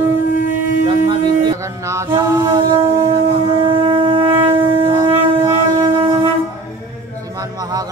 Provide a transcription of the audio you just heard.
ब्रह्म विद्यगन्नाथाय। श्रीमन्महा।